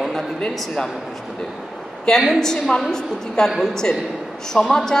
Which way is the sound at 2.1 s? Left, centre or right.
Centre.